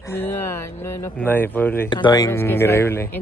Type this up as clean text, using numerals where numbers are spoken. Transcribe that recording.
No, no, no. No hay público. Esto es increíble.